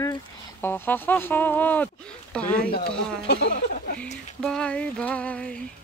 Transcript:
Ha ha ha ha. Bye bye. Bye bye.